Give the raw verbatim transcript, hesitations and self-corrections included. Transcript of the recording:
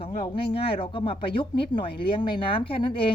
ของเราง่ายๆ เราก็มาประยุกต์นิดหน่อยเลี้ยงในน้ำแค่นั้นเอง